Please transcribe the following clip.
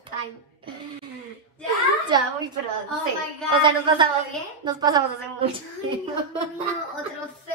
Time. ¿Ya? Ya, muy pronto. sí. Oh my God. O sea, nos pasamos bien. Nos pasamos hace mucho. Ay, Dios mío, otro.